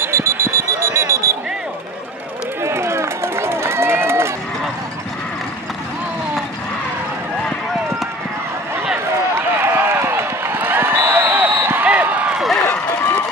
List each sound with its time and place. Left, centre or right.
0.0 s alarm: right
2.6 s run: right
9.1 s run: right
12.4 s run: centre